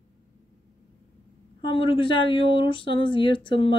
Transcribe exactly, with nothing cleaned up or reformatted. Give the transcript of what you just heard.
Hamuru güzel yoğurursanız yırtılma,